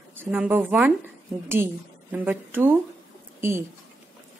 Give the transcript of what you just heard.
So number 1 D, number 2 E.